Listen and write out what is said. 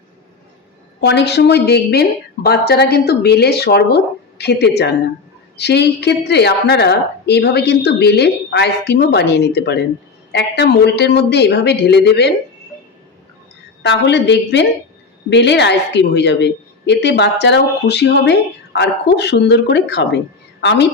অনেক সময় দেখবেন বাচ্চারা কিন্তু বেলের শরবত খেতে চান না, সেই ক্ষেত্রে আপনারা এইভাবে কিন্তু বেলের আইসক্রিমও বানিয়ে নিতে পারেন। একটা মোল্টের মধ্যে এভাবে ঢেলে দেবেন, তাহলে দেখবেন বেলের আইসক্রিম হয়ে যাবে। এতে বাচ্চারাও খুশি হবে আর খুব সুন্দর করে খাবে। আমি।